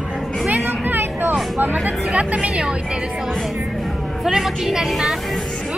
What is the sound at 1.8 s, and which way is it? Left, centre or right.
Speech, right.